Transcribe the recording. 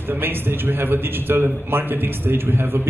The main stage, we have a digital marketing stage, we have a